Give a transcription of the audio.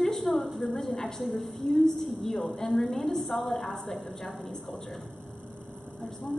Traditional religion actually refused to yield and remained a solid aspect of Japanese culture. There's one.